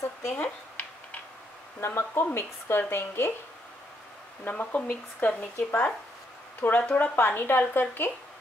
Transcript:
सकते हैं। नमक को मिक्स कर देंगे। नमक को मिक्स करने के बाद थोड़ा थोड़ा पानी डाल करके।